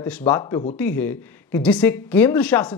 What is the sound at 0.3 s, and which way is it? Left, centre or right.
A man's voice, centre.